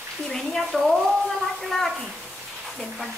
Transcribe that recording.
Y venía toda la claque del Partido.